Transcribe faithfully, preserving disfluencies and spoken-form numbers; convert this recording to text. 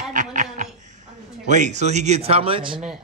Wait, so he gets how much?